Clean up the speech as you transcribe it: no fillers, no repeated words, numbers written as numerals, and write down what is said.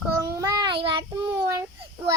คงไม่วัดมวลตัว